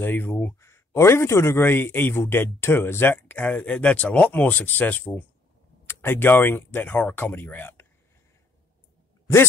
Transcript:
Evil, or even to a degree Evil Dead 2, as that's a lot more successful at going that horror comedy route. This